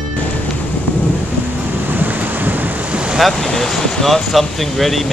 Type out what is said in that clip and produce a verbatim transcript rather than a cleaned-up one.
Happiness is not something ready-made.